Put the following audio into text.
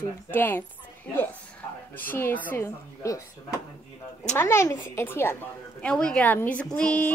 To dance. Yes. She is too. Yes. My name is Antiana. And we got Musically.